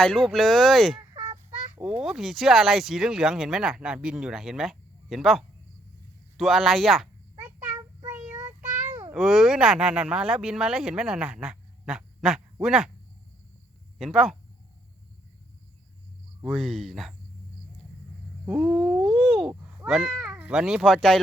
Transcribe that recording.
ายรูปเลย โอ้ผีเสื้ออะไรสีเหลืองๆเห็นไหมน่ะน่ะบินอยู่น่ะเห็นไหมเห็นเปล่าตัวอะไรอ่ะ เออน่ะน่ะน่ะมาแล้วบินมาแล้วเห็นไหมน่ะน่ะน่ะน่ะน่ะอุ้ยน่ะเห็นเปล่าอุ้ยน่ะอู้วันนี้พอใจ